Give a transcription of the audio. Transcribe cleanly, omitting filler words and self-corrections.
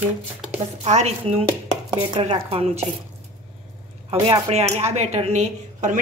બસ આ રીતનું બેટર રાખવાનું છે. હવે આપણે આને આ બેટરને ફર્મેન્ટ.